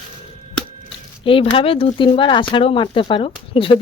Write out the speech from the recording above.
এইভাবে 2-3 বার আছাড়ও মারতে পারো যদি।